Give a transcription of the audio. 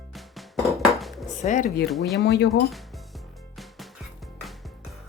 Сервіруємо його.